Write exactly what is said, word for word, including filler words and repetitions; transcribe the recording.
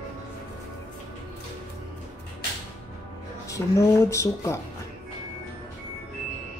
Sunod, suka.